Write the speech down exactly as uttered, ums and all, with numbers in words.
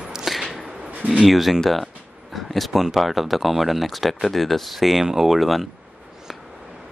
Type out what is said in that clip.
Using the spoon part of the comedone extractor, this is the same old one.